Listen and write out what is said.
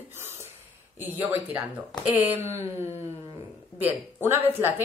Y yo voy tirando. Bien, una vez la